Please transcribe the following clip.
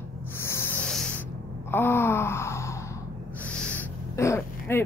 Ah.